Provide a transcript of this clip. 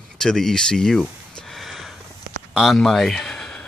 to the ECU. On my